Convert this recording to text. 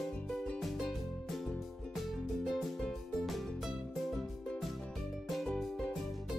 (no speech)